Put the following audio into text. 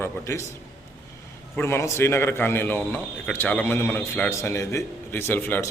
Properties. ఇప్పుడు మనం శ్రీనగర్ కాలనీలో ఉన్నాం. ఇక్కడ చాలామంది మనకు ఫ్లాట్స్ అనేది రీసేల్ ఫ్లాట్స్.